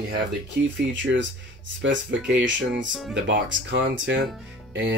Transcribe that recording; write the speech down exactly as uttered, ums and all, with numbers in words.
You have the key features, specifications, the box content, and